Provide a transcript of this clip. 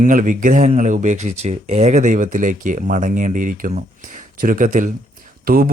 നിങ്ങൾ വിഗ്രഹങ്ങളെ ഉപേക്ഷിച്ച് ഏകദൈവത്തിലേക്ക് മടങ്ങേണ്ടിയിരിക്കുന്നു. ചുരുക്കത്തിൽ തൂബു.